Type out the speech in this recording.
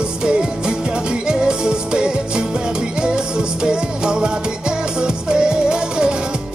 Spades. You got the ace of spades. You got the ace of spades. All right, the ace of spades. Yeah.